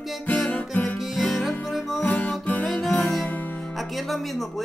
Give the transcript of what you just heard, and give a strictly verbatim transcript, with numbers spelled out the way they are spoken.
Que quiero que me quieras, porque como tú no hay nadie. Aquí es lo mismo, pues.